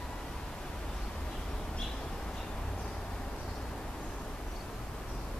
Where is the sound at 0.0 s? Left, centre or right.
Centre.